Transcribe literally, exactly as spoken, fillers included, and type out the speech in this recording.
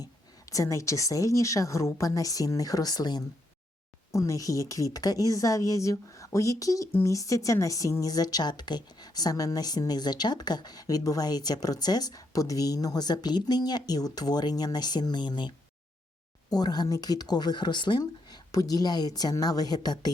Це найчисельніша група насінних рослин. У них є квітка із зав'язю, у якій містяться насінні зачатки. Саме в насінних зачатках відбувається процес подвійного запліднення і утворення насінини. Органи квіткових рослин поділяються на вегетативні.